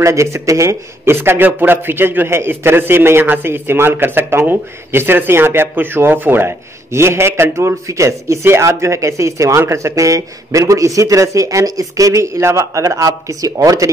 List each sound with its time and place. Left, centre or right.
0.0 s a man's voice: right